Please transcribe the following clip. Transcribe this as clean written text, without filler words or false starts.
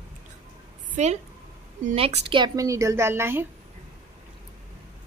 फिर next gap में needle डालना है।